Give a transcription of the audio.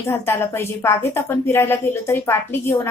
घालता आला पाहिजे. बागेत आपण फिरायला गेलो तरी बाटली घेऊन.